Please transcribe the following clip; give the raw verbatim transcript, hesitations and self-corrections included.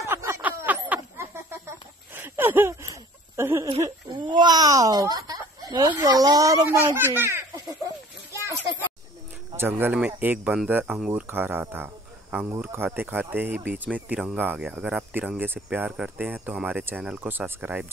Wow, there's a lot of monkeys. जंगल में एक बंदर अंगूर खा रहा था। अंगूर खाते खाते ही बीच में तिरंगा आ गया। अगर आप तिरंगे से प्यार करते हैं तो हमारे चैनल को सब्सक्राइब।